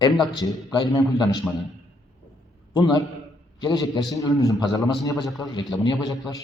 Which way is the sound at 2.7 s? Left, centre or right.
Centre.